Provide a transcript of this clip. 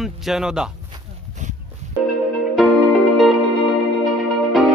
Chanoda.